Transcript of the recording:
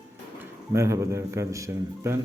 Merhaba değerli kardeşlerim. Ben